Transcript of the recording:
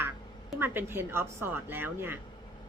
ที่มันเป็น Ten of Swords แล้วเนี่ย